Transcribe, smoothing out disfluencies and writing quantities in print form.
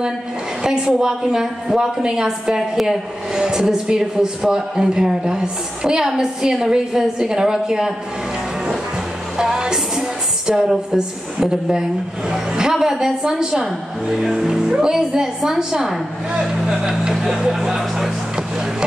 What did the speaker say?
Thanks for welcoming us back here to this beautiful spot in paradise. We are Misty and the Reefers. We're going to rock you out. Start off this with a bang. How about that sunshine? Where's that sunshine?